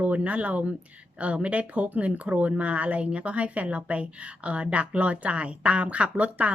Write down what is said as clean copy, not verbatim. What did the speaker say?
รนนะเรา ไม่ได้พกเงินโครนมาอะไรเงี้ยก็ให้แฟนเราไป ดักรอจ่ายตามขับรถตาม